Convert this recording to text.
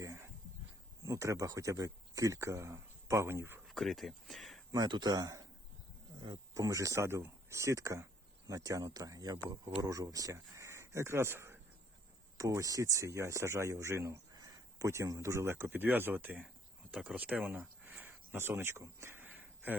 Ну, треба хоча б кілька пагонів вкрити. У мене тут по межі саду сітка натягнута, я обгорожувався. Якраз по сітці я сажаю ожину. Потім дуже легко підв'язувати. Отак росте вона на сонечку.